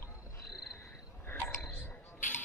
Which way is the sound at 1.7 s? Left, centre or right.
Left.